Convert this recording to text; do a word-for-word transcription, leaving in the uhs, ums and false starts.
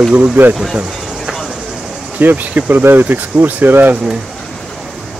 Голубятня там. Кепочки продают, экскурсии разные.